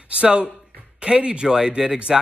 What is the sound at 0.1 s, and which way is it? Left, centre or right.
Speech, right.